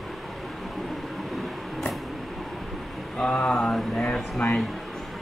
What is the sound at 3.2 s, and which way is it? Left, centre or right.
Speech, centre.